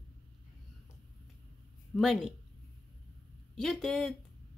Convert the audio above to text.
Money. You did.